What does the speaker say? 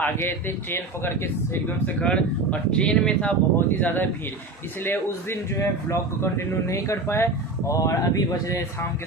आ गए थे ट्रेन पकड़ के एकदम से घर, और ट्रेन में था बहुत ही ज़्यादा भीड़, इसलिए उस दिन जो है व्लॉग को कंटिन्यू नहीं कर पाए। और अभी बज रहे हैं शाम के।